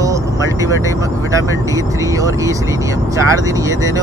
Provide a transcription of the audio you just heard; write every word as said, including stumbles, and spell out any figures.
Multi vitamin D three और ई selenium, चार दिन ये देने।